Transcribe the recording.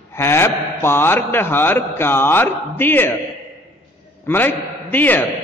Have parked her car there. Am I right? There.